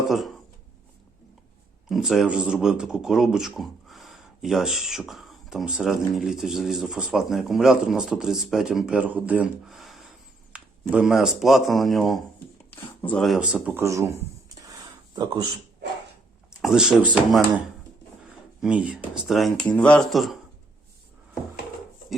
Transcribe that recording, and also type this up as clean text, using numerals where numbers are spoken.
Ну, це я вже зробив таку коробочку, ящичок. Там всередині літій залізофосфатний акумулятор на 135 Ампер годин. БМС плата на нього. Ну, зараз я все покажу. Також лишився в мене мій старенький інвертор. І